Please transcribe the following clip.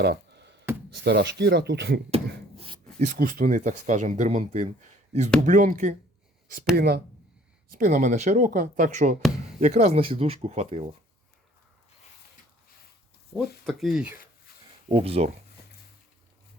Стара шкіра тут, искусственный, так скажем, дермантин. Із дубльонки спина. Спина в мене широка, так що якраз на сідушку хватило. От такий обзор.